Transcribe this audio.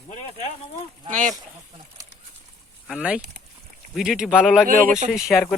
আর নাই। ভিডিওটি ভালো লাগলে অবশ্যই শেয়ার করে।